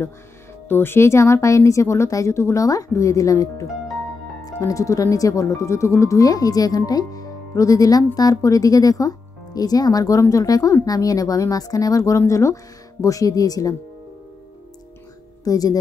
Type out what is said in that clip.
তো সেই যে আমার পায়ের নিচে পড়লো, তাই জুতোগুলো আবার ধুয়ে দিলাম একটু, মানে জুতোটার নিচে পড়লো, তো জুতোগুলো ধুয়ে এই যে এখানটায় রোদে দিলাম। তারপরে এদিকে দেখো এই যে আমার গরম জলটা এখন নামিয়ে নেবো। আমি মাঝখানে আবার গরম জলও বসিয়ে দিয়েছিলাম। তো এই যে।